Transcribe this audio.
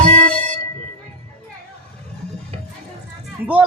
Bo.